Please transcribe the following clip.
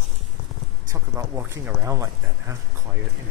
Talk about walking around like that, huh? Quiet in